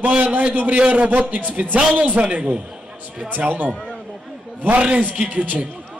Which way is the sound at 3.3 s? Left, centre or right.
Right.